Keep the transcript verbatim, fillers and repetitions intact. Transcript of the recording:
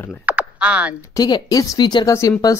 करना है, On. ठीक है। इस फीचर का सिंपल।